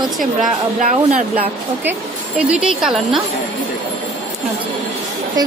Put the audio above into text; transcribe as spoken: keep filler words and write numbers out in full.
হচ্ছে ব্রাউন আর ব্ল্যাক। ওকে, এই দুইটাই কালার না? আচ্ছা।